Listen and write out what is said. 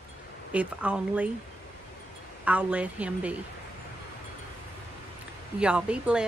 If only I'll let him be. Y'all be blessed.